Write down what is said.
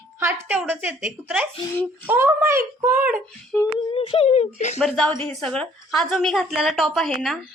हाट तेवढंच येते कुत्रा. ओ my God. बरं जाऊ दे हे सगळं. हा जो मी घातलेला टॉप आहे ना.